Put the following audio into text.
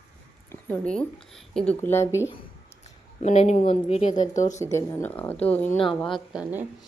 ನೋಡಿ, ಇದು ಗುಲಾಬಿ. ಮೊನ್ನೆ ನಿಮಗೊಂದು ವೀಡಿಯೋದಲ್ಲಿ ತೋರಿಸಿದ್ದೆ ನಾನು, ಅದು ಇನ್ನೂ ಅವಾಗ ತಾನೇ.